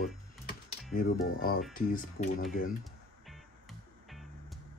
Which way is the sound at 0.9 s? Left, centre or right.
Left.